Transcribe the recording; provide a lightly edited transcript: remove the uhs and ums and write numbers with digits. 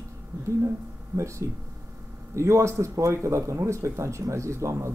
Bine, mersi. Eu astăzi probabil că dacă nu respectam ce mi-a zis doamna